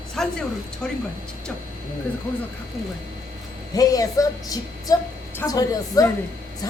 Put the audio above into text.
산새우를 절인 거야, 직접. 그래서 거기서 갖고 온 거예요. 배에서 직접 절여서 네네.